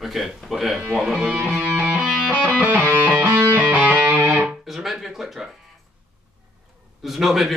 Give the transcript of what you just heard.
Okay, but yeah, what about Is there meant to be a click track? Is there not meant to be